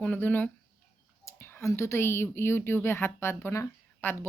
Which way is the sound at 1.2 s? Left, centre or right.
Left.